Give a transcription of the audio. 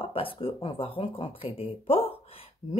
Parce qu'on va rencontrer des pores.